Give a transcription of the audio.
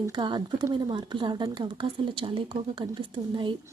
ఇంకా అద్భుతమైన మార్పులు రావడానికి అవకాశాలు చాలా ఎక్కువగా కనిపిస్తూ ఉన్నాయి.